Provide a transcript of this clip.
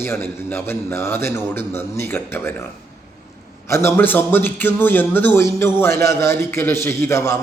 അവൻ നാഥനോട് നന്ദി കെട്ടവനാണ്. അത് നമ്മൾ സമ്മതിക്കുന്നു എന്നത് വഇന്നഹു അലാ ദാലിക ലശഹീദ്.